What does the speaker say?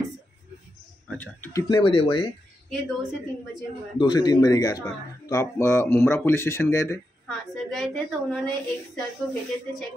अच्छा, तो कितने बजे हुआ ये? ये 2 से 3 बजे हुआ है। 2 से 3 बजे के आसपास। तो आप मुंब्रा पुलिस स्टेशन गए थे? हाँ सर, गए थे, तो उन्होंने एक सर को भेजे थे चेक।